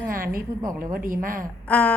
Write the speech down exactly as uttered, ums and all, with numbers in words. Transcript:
งานนี่พูดบอกเลยว่าดีมาก เอ่